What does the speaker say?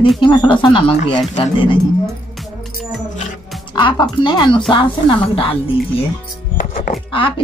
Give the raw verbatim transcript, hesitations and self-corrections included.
देखिए मैं थोड़ा सा नमक भी ऐड कर दे रही हूँ। आप अपने अनुसार से नमक डाल दीजिए। आप।